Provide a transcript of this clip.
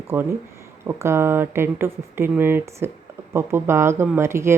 ఒక 10 to 15 minutes పప్పు బాగా మరిగే.